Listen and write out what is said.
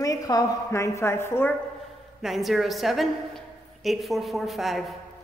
Me a call, 954-907-8445.